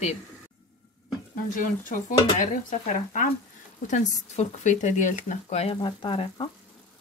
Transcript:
طيب نجيو نشوفو نعريو صافي راه طاب، وتنستفو الكفيته ديالتنا هكايا بهاد الطريقة.